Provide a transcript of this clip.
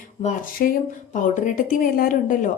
വർഷയും പൗഡറേട്ടത്തിയും എല്ലാവരും ഉണ്ടല്ലോ.